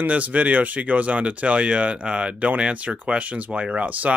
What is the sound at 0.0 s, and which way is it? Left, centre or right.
Speech, right.